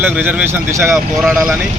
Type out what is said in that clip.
Reservation దిశగా పోరాడాలని.